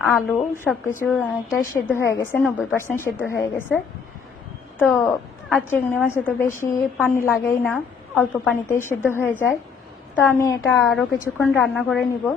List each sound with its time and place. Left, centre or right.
0.0 s a woman's voice: centre
1.1 s a woman's voice: centre
1.6 s a woman's voice: centre
4.8 s a woman's voice: centre